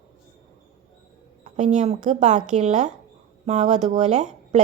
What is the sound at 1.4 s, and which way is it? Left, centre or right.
A woman's voice, right.